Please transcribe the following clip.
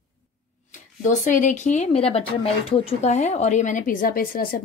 दोस्तों ये देखिए मेरा बटर मेल्ट हो चुका है और ये मैंने पिज़्ज़ा पे इस तरह से।